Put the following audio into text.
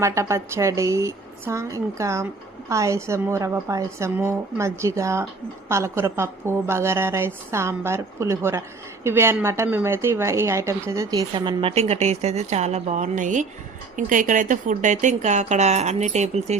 టమాటా పచ్చడి, ఇంకా పాయసము, రవ్వ పాయసము, మజ్జిగ, పాలకూర పప్పు, బగారా రైస్, సాంబార్, పులిహోర ఇవే అనమాట. మేమైతే ఈ ఐటమ్స్ అయితే చేసామన్నమాట. ఇంకా టేస్ట్ అయితే చాలా బాగున్నాయి. ఇంకా ఇక్కడైతే ఫుడ్ అయితే ఇంకా అక్కడ అన్ని టేబుల్స్.